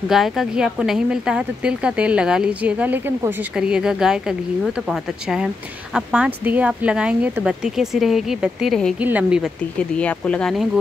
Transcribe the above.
गाय का घी आपको नहीं मिलता है तो तिल का तेल लगा लीजिएगा, लेकिन कोशिश करिएगा गाय का घी हो तो बहुत अच्छा है। अब 5 दिए आप लगाएंगे तो बत्ती कैसी रहेगी? बत्ती रहेगी लंबी बत्ती के दिए आपको लगाने हैं।